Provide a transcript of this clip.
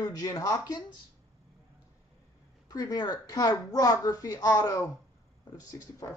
Nugent Hopkins. Premier Chirography Auto out of 65.